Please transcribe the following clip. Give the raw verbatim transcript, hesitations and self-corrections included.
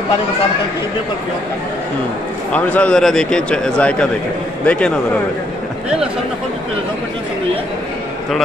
पानी में साफ करके बिल्कुल प्योर। आमिर साहब ज़रा देखें, जायका देखें, देखें ना ज़रा। पहले सर, मैं खुद भी पी लेता हूँ, कोई टेंशन नहीं है। थोड़ा।